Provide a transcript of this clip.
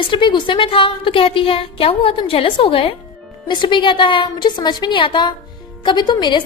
Mister P गुस्से में था तो कहती है, क्या हुआ, तुम जेलस हो गए? मिस्टर पी कहता है, मुझे समझ में नहीं आता, कभी तुम मेरे।